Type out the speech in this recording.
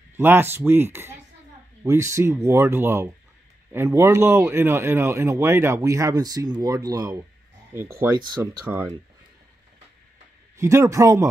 Last week, we see Wardlow. And Wardlow in a way that we haven't seen Wardlow in quite some time. He did a promo.